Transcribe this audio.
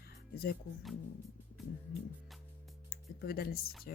За яку відповідальність.